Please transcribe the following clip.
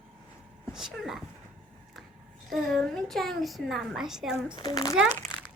Şimdi ilk hangisinden başlayalım sizce?